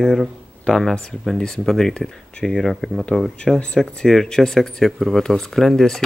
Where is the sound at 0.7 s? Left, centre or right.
Left; by 3.6 s centre.